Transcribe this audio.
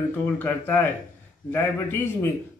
Control करता है। Diabetes में।